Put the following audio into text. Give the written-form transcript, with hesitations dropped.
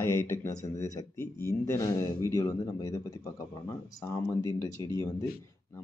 Hitech நான் சேர்ந்தது சக்தி. இந்த வீடியோவில் வந்து நம்ம எதை பற்றி பார்க்க போகிறோம்னா, சாமந்தின்ற செடியை வந்து நம்ம.